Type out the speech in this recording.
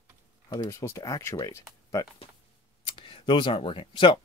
how they were supposed to actuate, but those aren't working. So